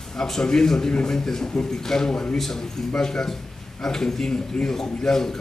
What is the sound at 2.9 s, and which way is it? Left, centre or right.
A man's voice, left.